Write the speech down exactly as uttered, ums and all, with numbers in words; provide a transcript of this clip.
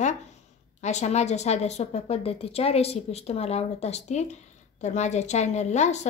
अशा माझ्या साध्या सोप्या पद्धतीच्या रेसिपीज तुम्हाला आवडत असतील तर माझ्या चॅनलला.